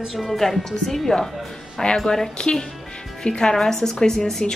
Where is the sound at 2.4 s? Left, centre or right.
Left.